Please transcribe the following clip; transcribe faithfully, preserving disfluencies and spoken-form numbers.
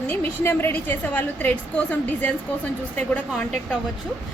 Machine embroidery చేసే వాళ్ళు threads కోసం, డిజైన్స్ కోసం చూస్తే కూడా కాంటాక్ట్ అవ్వచ్చు.